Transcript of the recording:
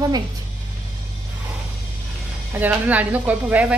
Novamente. Fazendo adrenalina no corpo, vai.